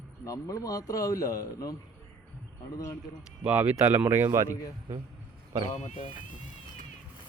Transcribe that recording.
നമ്മൾ മാത്രമാവില്ല, കാരണം അവിടെ കാണിച്ചു. ഭാവി തലമുറയെ ബാധിക്കും. പറ. മറ്റേ.